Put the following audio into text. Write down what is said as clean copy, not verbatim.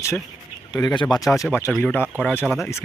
তো এদের কাছে বাচ্চা আছে, বাচ্চার ভিডিওটা করা আছে আলাদা।